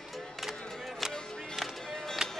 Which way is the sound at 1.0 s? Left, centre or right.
Centre.